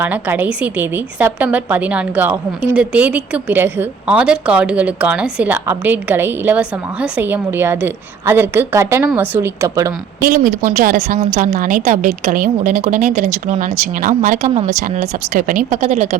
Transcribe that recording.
கடைசி தேதி செப்டம்பர் 14 ஆகும். இந்த தேதிக்கு பிறகு ஆதார் கார்டுகளுக்கான சில அப்டேட்களை இலவசமாக செய்ய முடியாது. அதற்கு கட்டணம் வசூலிக்கப்படும். மேலும் இது போன்ற அரசாங்கம் சார்ந்த அனைத்து அப்டேட்களையும் உடனுக்குடனே தெரிஞ்சுக்கணும்னு நினச்சிங்கன்னா மறக்காம நம்ம சேனலை சப்ஸ்கிரைப் பண்ணி பக்கத்தில் இருக்க.